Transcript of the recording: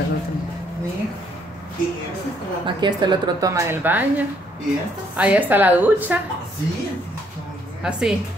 Aquí está el otro toma del baño. Ahí está la ducha. Así. Así.